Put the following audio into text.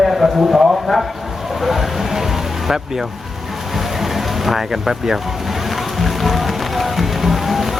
ประตูทองครับ แป๊บเดียว พายกันแป๊บเดียว